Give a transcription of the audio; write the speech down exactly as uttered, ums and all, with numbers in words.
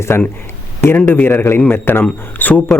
இரண்டு வீரர்களின் மெத்தனம். சூப்பர்.